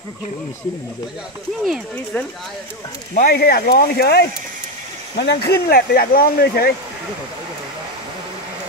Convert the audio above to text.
Ni. ไม่แค่อยากลองเฉย มันยังขึ้นแหละแต่อยากลองเลยเฉย